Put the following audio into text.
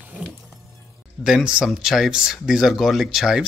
Then some chives. These are garlic chives.